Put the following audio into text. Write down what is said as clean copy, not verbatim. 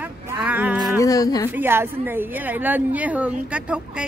À, với Hương hả? Bây giờ Cindy với lại Linh với Hương kết thúc cái.